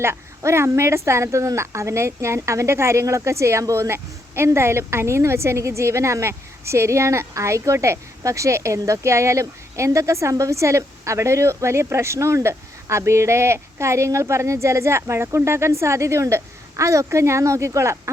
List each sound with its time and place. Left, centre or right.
0.0 s speech: right